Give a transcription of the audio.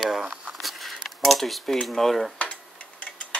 Multi-speed motor.